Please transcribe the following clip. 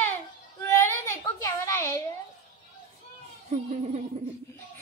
मैंने देखो कैमरा है।